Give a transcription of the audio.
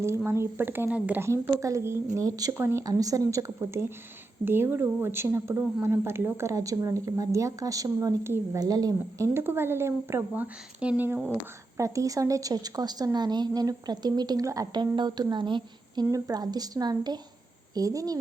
మనం ఇప్పటికైనా గ్రహింపు కలిగి నేర్చుకొని అనుసరించకపోతే దేవుడు వచ్చినప్పుడు మనం పరలోక రాజ్యంలోనికి, మధ్యాకాశంలోనికి వెళ్ళలేము. ఎందుకు వెళ్ళలేము ప్రభువా? నేను ప్రతి సండే చర్చ్కి వస్తున్నానే, నేను ప్రతి మీటింగ్లో అటెండ్ అవుతున్నానే, నిన్ను ప్రార్థిస్తున్నా అంటే ఏది నీ?